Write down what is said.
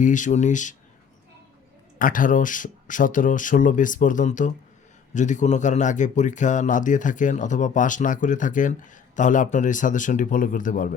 20, 19, 18, 17, 16 base পর্যন্ত। যদি কোনো কারণে আগে পরীক্ষা না দিয়ে থাকেন অথবা পাশ না করে থাকেন, তাহলে আপনার এই সাজেশনটি ফলো করতে পারবেন।